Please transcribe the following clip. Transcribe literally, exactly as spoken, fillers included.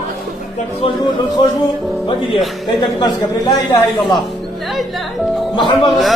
دەنگ خۆش بوو، دڵ خۆش بوو، بەگیرێ دەی دەنگ بەرز کە برێ لا إله إلا الله محمد.